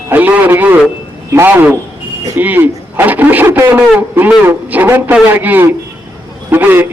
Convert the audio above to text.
ಅಲ್ಲಿವರೆಗೂ ನಾವು ಈ ಅಸ್ಪೃಶ್ಯತೆಯನ್ನು ಇನ್ನೂ ಜೀವಂತವಾಗಿ ಇದೆ.